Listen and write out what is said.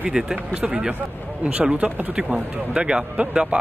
Vedete questo video. Un saluto a tutti quanti da Gap, da.